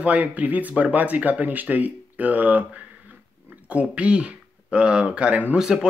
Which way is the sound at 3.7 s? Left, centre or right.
Right.